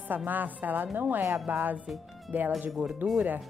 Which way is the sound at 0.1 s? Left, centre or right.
Right.